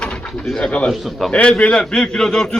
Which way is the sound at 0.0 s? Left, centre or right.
Left.